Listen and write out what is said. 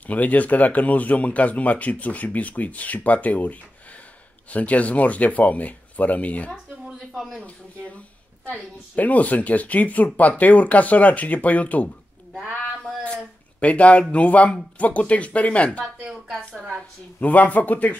Vedeți că dacă nu-s eu, mâncați numai chipsuri și biscuiți și pateuri. Sunteți morți de foame, fără mine. Las că morți de foame nu suntem. Stai liniștit. Păi nu sunteți chipsuri, pateuri ca săracii de pe YouTube. Da, mă. Păi da, nu v-am făcut experiment. Pateuri ca săracii. Nu v-am făcut.